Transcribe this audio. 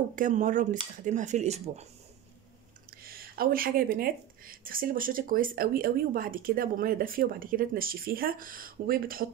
وكام مرة بنستخدمها في الأسبوع. أول حاجة يا بنات تغسلي بشرتك كويس قوي قوي، وبعد كده بميه دافيه، وبعد كده تنشفيها وبتحطي.